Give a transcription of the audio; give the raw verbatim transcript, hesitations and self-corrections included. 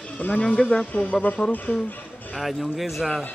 Unanyongeza hapo baba paroko? Ah, nyongeza.